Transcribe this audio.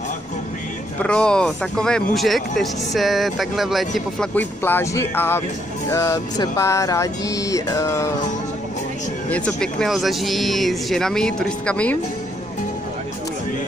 Pro takové muže, kteří se takhle v létě poflakují po pláži a třeba rádi něco pěkného zažijí s ženami, turistkami.